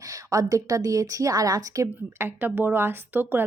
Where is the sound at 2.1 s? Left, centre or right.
Right.